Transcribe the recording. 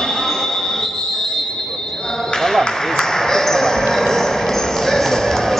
Καλά,